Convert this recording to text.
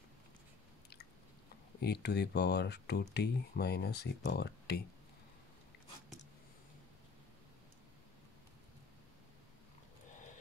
E to the power 2t minus e power t.